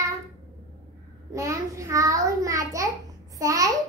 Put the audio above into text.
Ma'am, how Himachal sell?